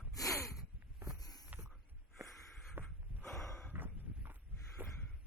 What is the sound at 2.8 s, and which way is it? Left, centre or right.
Snort, right.